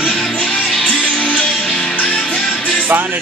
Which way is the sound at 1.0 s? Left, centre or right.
Left.